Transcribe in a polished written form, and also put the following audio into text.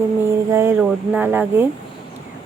মেয়ের গায়ে রোদ না লাগে।